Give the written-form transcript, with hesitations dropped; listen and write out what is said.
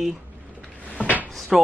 Stroller.